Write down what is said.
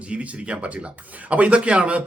ജീവിച്ചിരിക്കാൻ പറ്റില്ല. അപ്പൊ ഇതൊക്കെയാണ്.